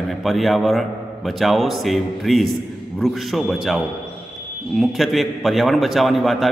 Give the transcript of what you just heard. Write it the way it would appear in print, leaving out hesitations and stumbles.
પર્યાવરણ બચાવો, સેવ ટ્રીઝ, વૃક્ષો બચાવો. મુખ્યત્વે પર્યાવરણ બચાવવાની વાત આવે.